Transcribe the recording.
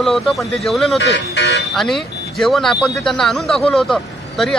होतं, पण ते जेवले नव्हते आणि जेवण आपण ते त्यांना आणून दाखवलं होतं तरी.